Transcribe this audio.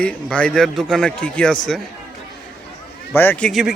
ভাইদের দোকানে কি কি আছে? ভাইয়া, কি কি?